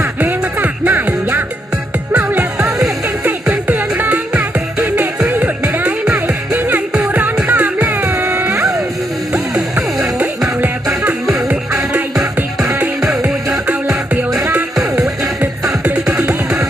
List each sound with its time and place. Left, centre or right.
0.2 s music: right
3.5 s music: right
7.9 s music: right
9.7 s music: centre
14.3 s music: right
14.8 s music: centre
15.8 s music: centre